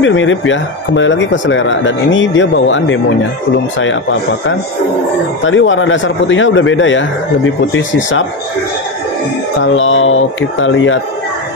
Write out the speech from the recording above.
Mirip ya, kembali lagi ke selera. Dan ini dia bawaan demonya, belum saya apa-apakan. Tadi warna dasar putihnya udah beda ya, lebih putih si Sub. Kalau kita lihat